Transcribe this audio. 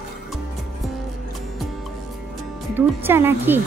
দুধ চা নাকি?